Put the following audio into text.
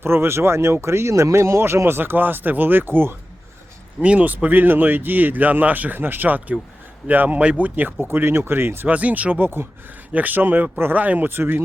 Про виживання України, ми можемо закласти велику міну сповільненої дії для наших нащадків, для майбутніх поколінь українців. А з іншого боку, якщо ми програємо цю війну,